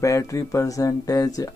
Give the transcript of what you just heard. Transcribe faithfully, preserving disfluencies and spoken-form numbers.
Battery percentage.